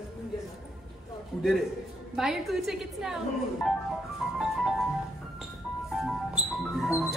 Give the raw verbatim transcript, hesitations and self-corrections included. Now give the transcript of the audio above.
Who did it? Buy your Clue tickets now.